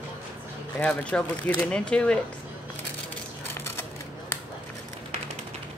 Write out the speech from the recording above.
You're having troubles getting into it?